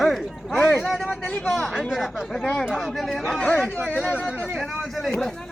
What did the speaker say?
எல்லா இடமும் தெளிப்பா.